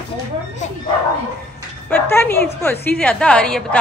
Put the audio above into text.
पता नहीं इसको हंसी ज्यादा आ रही है, बता।